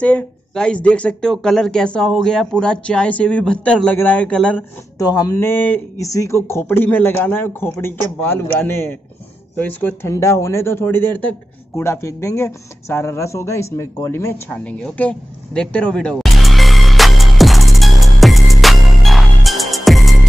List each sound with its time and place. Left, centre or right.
0.0 s speech: centre
4.9 s speech: left
5.4 s speech: left
5.9 s speech: left
10.0 s speech: left
11.7 s speech: left
14.5 s speech: centre
16.2 s music: centre